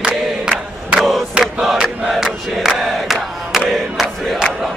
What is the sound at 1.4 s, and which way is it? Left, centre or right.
Crowd, centre.